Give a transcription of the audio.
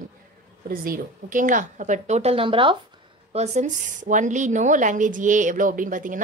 ஒரு 0. ஓகேங்களா? அப்போ total number of persons only know language A எவ்வளோ அப்படின்னு பார்த்தீங்கன்னா.